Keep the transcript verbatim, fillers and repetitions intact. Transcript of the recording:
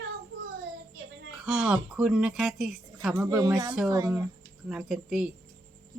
ขอบคุณนะคะที่เข้ามาเบิ่งมาชม น้ำเจนตี้